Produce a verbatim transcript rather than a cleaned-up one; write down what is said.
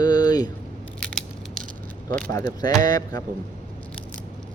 ย ทอดปลาแซ่บๆครับผม